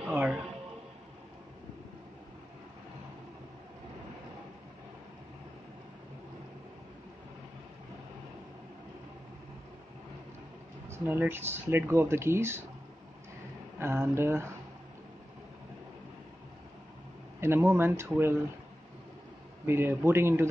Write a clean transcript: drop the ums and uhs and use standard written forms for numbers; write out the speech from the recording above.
R. So now let's let go of the keys, and in a moment we'll be booting into